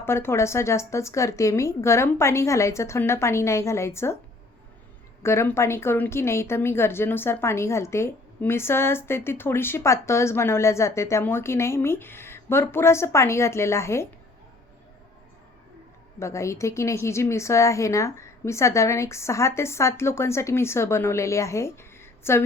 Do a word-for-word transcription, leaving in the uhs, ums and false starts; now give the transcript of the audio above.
वापर थोडासा जास्तच करते मी. गरम पाणी घालायचं, थंड पाणी नाही घालायचं. गरम पाणी करून की नाही तर मी गरजेनुसार पाणी घालते. मिसळ असते ती थोडीशी पातळच बनवल्या जाते, त्यामुळे की नाही मी भरपूर असं पाणी घातलेलं आहे. बघा इथे की नाही ही जी मिसळ आहे ना, मी साधारण एक सहा ते सात लोकांसाठी मिसळ बनवलेली आहे. चवी.